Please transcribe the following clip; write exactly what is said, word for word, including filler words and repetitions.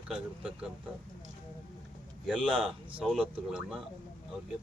ಬೇಕಾಗಿರ್ತಕ್ಕಂಥ ಎಲ್ಲ ಸವಲತ್ತುಗಳನ್ನು ಅವ್ರಿಗೆ.